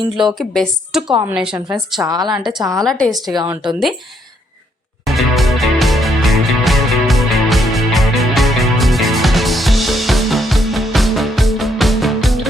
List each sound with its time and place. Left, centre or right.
0.3 s a woman's voice: centre
2.4 s a woman's voice: centre
3.3 s a woman's voice: centre
5.0 s music: centre